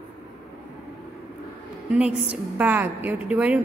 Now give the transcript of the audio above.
Next, bag. You have to divide.